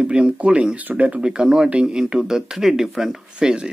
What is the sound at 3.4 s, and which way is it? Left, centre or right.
Speech, centre.